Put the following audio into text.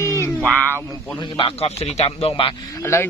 វ៉ាវបងប្អូនបាទកប់សេរីតាមដងបាទឥឡូវ។